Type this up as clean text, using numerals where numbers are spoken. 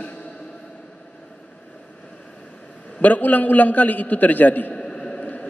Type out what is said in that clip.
Berulang-ulang kali itu terjadi.